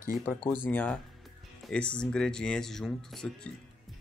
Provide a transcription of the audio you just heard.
Aqui para cozinhar esses ingredientes juntos aqui.